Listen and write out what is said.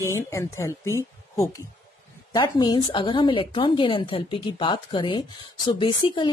Gain enthalpy होगी। That means अगर हम electron gain enthalpy की बात करें, सो बेसिकली।